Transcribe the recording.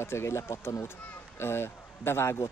Egy lepattanót bevágott.